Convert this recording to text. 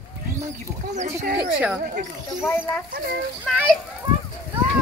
Hey, monkey boy. Take a picture.